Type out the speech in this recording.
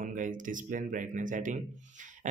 Guys, display and brightness setting.